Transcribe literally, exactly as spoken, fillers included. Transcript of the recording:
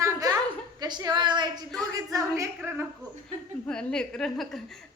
सांगा कसे वाळवायची, दोघीच जाऊ, लेकर नको. लेकरं नका.